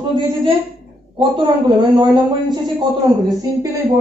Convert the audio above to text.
দিয়েছে যে কত রান করলো, মানে 9 নম্বর ইনিংসে সে কত রান করেছে। সিম্পল এই।